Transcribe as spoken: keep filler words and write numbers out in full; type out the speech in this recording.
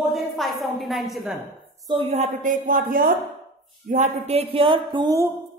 More than five seventy-nine children. So you have to take what here? You have to take here two.